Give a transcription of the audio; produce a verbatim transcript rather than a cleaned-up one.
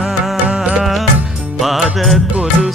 பாத கொலுசு.